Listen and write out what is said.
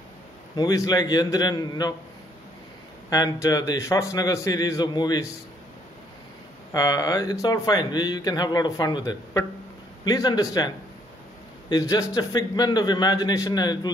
Movies like Enthiran, you know, and the Schwarzenegger series of movies, it's all fine. You can have a lot of fun with it. But please understand, it's just a figment of imagination and it will